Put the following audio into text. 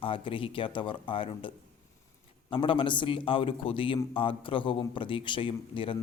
ആഗ്രഹിക്കാത്തവർ ആരുണ്ട്? നമ്മുടെ മനസ്സിൽ ആ ഒരു കൊതിയും ആഗ്രഹവും പ്രതീക്ഷയും.